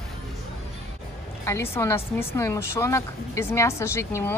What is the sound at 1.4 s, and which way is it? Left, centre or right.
Speech, centre.